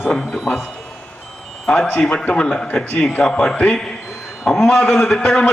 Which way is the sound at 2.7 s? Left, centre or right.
Centre.